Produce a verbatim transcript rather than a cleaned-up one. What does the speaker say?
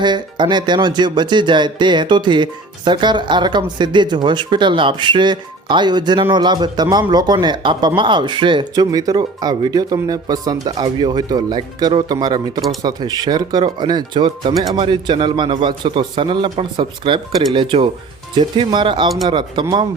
અને તેનો જીવ બચી જાય તે હેતુથી સરકાર આ રકમ સીધી જ હોસ્પિટલને આપશે. આ યોજનાનો લાભ તમામ લોકોને આપવામાં આવશે. જો મિત્રો, આ વિડીયો તમને પસંદ આવ્યો હોય તો લાઈક કરો, તમારા મિત્રો સાથે શેર કરો અને જો તમે અમારી ચેનલમાં નવા છો તો ચેનલને પણ સબસ્ક્રાઈબ કરી લેજો, જેથી મારા આવનારા તમામ.